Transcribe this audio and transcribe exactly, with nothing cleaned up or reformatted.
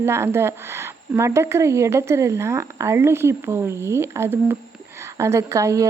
அந்த மடக்கிற இடத்துலலாம் அழுகி போய் அது முட் அந்த கையை.